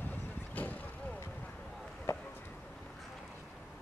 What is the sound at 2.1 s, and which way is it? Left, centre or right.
Chop, left.